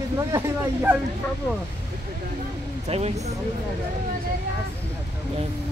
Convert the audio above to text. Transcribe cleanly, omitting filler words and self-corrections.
Look at him like you having trouble. Sideways.